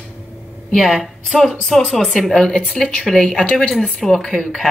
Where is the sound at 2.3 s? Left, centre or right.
Left.